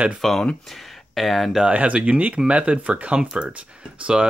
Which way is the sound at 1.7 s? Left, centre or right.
Right.